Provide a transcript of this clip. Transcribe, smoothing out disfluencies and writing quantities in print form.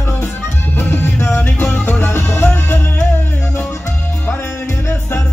Coordinan y controlan todo el terreno para el bienestar.